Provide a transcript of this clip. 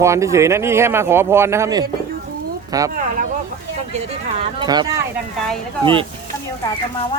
พรเฉยๆนะนี่แค่มาขอพรนะครับนี่ ใน YouTube ครับ เราก็ตั้งจิตอธิษฐาน ครับ ได้ดังใจแล้วก็ นี่ ถ้ามีโอกาสจะมาไหว้